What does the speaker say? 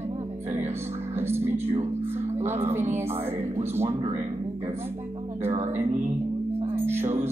Finneas, nice to meet you. Love you, Finneas. I was wondering if there are any shows.